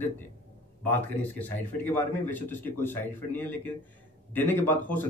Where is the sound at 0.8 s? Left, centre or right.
Centre.